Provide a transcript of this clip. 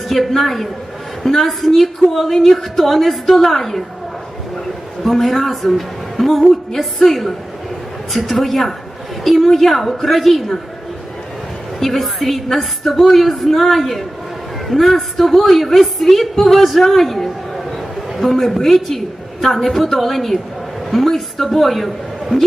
З'єднає, нас ніколи ніхто не здолає, бо ми разом могутня сила, це твоя і моя Україна. І весь світ нас з тобою знає, нас з тобою весь світ поважає, бо ми биті та не подолані, ми з тобою.